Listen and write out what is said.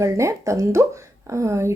ತಂದು.